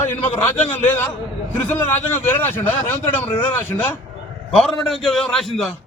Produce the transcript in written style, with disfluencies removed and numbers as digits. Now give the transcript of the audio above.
మాకు రాజ్యాంగం లేదా? సిరిసిల్ల రాజ్యాంగం వేరే రాసిండా? రేవంత్ రెడ్డి వేరే రాసిండా? గవర్నమెంట్ ఇంకా వేరే రాసిందా?